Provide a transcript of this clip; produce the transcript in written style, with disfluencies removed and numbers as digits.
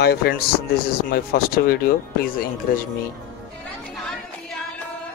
Hi friends, this is my first video. Please encourage me.